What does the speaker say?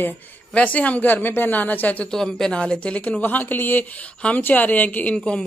वैसे हम घर में पहनाना चाहते तो हम पहना लेते, लेकिन वहाँ के लिए हम चाह रहे हैं कि इनको हम।